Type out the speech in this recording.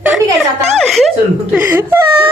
निघायचं आता. चल.